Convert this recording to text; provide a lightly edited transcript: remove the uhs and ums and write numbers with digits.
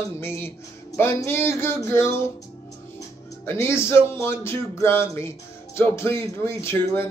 Me. But I need a good girl. I need someone to ground me. So please be true and